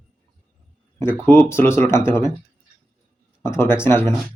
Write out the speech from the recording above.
এটা খুব slow slow টানতে হবে, অথবা ভ্যাকসিন আসবে না।